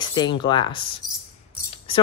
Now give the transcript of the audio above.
Stained glass. So